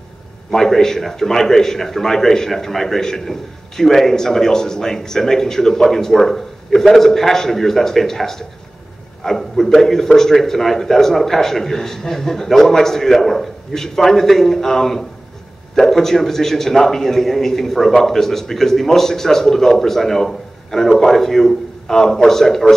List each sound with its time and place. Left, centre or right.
0.5 s a man's voice: centre